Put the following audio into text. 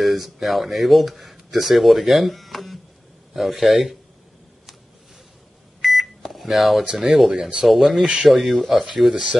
Is now enabled. Disable it again. Okay. Now it's enabled again. So let me show you a few of the